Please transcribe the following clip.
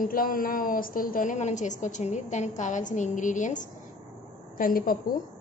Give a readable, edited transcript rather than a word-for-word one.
ఇంట్లో ఉన్న వస్తువులతోనే మనం చేసుకోవచ్చండి. దానికి కావాల్సిన ఇంగ్రీడియంట్స్: కందిపప్పు.